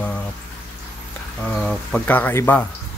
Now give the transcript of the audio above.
Pagkakaiba.